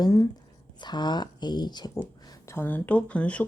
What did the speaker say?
4a제곱. 저는 또 분수.